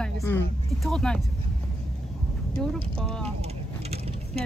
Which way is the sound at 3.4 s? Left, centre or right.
Right.